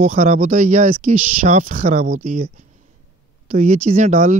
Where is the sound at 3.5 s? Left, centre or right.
Right.